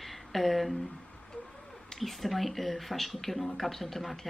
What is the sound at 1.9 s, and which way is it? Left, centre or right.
Speech, centre.